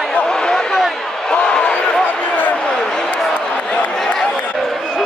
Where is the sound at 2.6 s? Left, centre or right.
Centre.